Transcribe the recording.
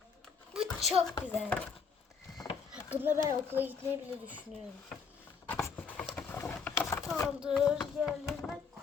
Bu çok güzel. Bunda ben okula gitmeyi bile düşünüyorum. Tamamdır. Yerlerine.